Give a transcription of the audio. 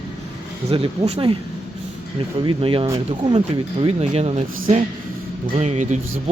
Заліпушний. Відповідно, є на них документи, відповідно, є на них все. Вони йдуть в збор.